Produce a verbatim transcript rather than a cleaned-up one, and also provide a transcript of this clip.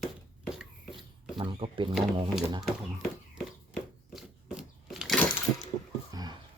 มันก็เป็นงงๆอยู่นะครับผม